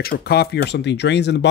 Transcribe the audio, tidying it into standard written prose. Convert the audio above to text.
Extra coffee or something drains in the